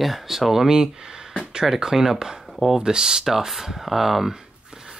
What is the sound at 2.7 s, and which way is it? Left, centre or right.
Speech, centre.